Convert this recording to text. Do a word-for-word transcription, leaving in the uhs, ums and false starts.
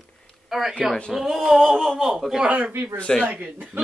All right, yo, whoa, whoa, whoa, whoa, whoa, Okay. four hundred feet per Say. second.